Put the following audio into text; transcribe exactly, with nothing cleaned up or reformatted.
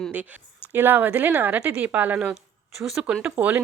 ఇలా వదిలిన అరటి దీపాలను చూసుకుంటూ పోలింగ్.